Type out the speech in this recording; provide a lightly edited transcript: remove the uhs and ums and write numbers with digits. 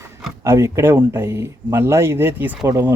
అవి ఇక్కడే ఉంటాయి. మళ్ళీ ఇదే తీసుకోవడం.